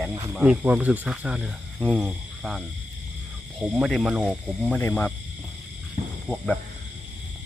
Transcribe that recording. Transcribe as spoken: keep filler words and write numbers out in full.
งขึ้นมา มีความรู้สึกซาบซ่านเลยเหรอ อืมสั้น ผมไม่ได้มโน ผมไม่ได้มา พวกแบบ